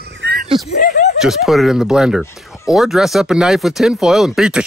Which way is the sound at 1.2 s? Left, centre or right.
Centre.